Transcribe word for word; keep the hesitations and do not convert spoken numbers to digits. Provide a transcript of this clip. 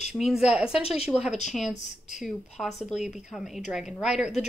Which means that essentially she will have a chance to possibly become a dragon rider. The